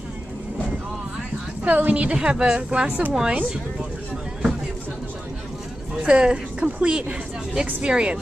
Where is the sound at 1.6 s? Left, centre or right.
Right.